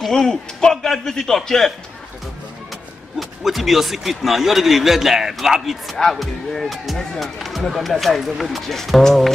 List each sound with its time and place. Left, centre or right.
0.1 s a man's voice: centre
3.2 s speech: centre
5.9 s speech: centre